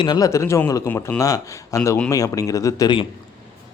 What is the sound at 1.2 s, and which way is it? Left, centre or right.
A man's voice, left.